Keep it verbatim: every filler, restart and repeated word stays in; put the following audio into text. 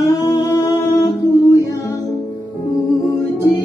Aku yang.